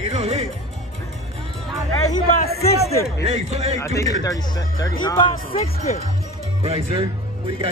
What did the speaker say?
Hey, he about 60. Hey, so, hey, I think he's 30, 39. He about 60. Right, sir. What you got?